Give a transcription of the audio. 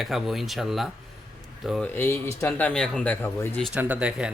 দেখাবো ইনশাল্লাহ। তো এই স্ট্যান্ডটা আমি এখন দেখাবো। এই যে স্ট্যান্ডটা দেখেন।